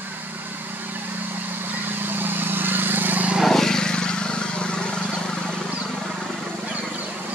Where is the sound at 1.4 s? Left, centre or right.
Right.